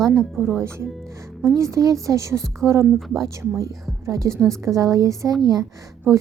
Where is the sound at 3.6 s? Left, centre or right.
Right.